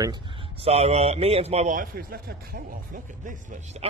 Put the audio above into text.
So me and my wife, who's left her coat off, look at this, look, she's